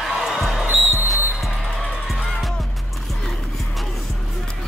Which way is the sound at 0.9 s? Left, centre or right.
Left.